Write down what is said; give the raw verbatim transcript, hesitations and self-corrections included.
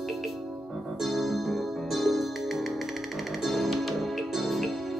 (no speech)